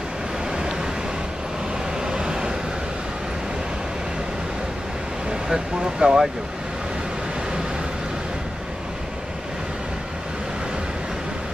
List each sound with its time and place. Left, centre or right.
0.5 s vehicle: right
2.0 s vehicle: right
5.5 s speech: right